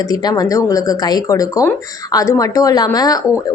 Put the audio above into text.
திட்டம் வந்து உங்களுக்கு கை கொடுக்கும். அது மட்டும் இல்லாமல்.